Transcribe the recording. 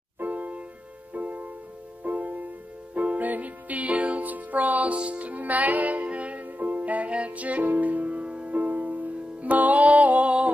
Rainy fields of frost and magic. More.